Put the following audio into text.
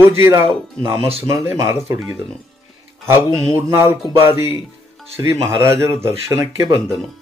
ತುಕೋಜಿರಾವ್ ನಾಮಸ್ಮರಣೆ ಮಾಡತೊಡಗಿದನು ಹಾಗೂ 3-4 ಬಾರಿ ಶ್ರೀ ಮಹಾರಾಜರ ದರ್ಶನಕ್ಕೆ ಬಂದನು.